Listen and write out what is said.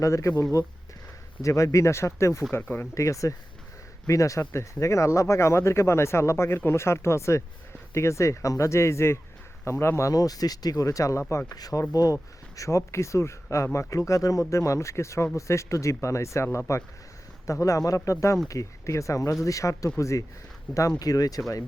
আপনাদেরকে বলবো যে ভাই বিনা স্বার্থে উপকার করেন, ঠিক আছে? বিনা স্বার্থে। দেখেন আল্লাহ পাক আমাদেরকে বানাইছে, আল্লাহ পাকের কোনো স্বার্থ আছে? ঠিক আছে? আমরা যে এই যে আমরা মানুষ সৃষ্টি করেছে আল্লাহ পাক, সব কিছুর মাখলুকাতের মধ্যে মানুষকে সর্বশ্রেষ্ঠ জীব বানাইছে আল্লাহ পাক। তাহলে আমার আপনার দাম কি? ঠিক আছে? আমরা যদি স্বার্থ খুঁজি, দাম কি রয়েছে ভাই?